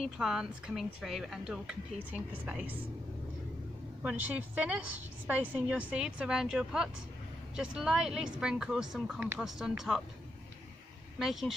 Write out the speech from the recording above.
Plants coming through and all competing for space. Once you've finished spacing your seeds around your pot, just lightly sprinkle some compost on top, making